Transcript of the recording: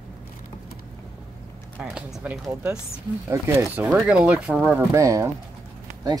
All right, can somebody hold this? Okay, so we're going to look for rubber band. Thanks.